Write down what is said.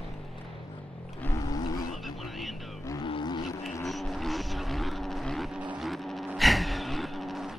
I love it when I end up the best. It's so